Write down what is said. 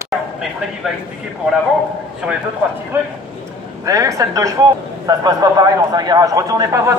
Et Freddy va expliquer pour l'avant sur les 2-3 petits trucs. Vous avez vu que cette deux chevaux, ça se passe pas pareil dans un garage. Retournez pas votre